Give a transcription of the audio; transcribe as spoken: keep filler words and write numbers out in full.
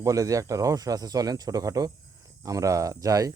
বলে যে একটা রহস্য আছে, চলেন ছোটোখাটো আমরা যাই।